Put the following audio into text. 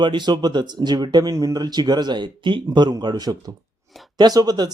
वाढीसोबतच जे व्हिटॅमिन मिनरलची गरज आहे ती भरून काढू शकतो. त्यासोबतच.